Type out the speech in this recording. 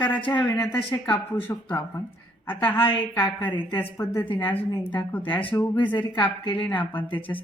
आकाराचे हवे ना तसे कापू शकतो आपण. आता हा एक आकार आहे, त्याच पद्धतीने अजून एक दाखवते. असे उभे जरी काप केले ना आपण त्याच्या.